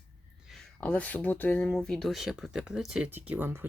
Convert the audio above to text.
Але в суботу я зніму відео ще про теплицю, я тільки вам хочу.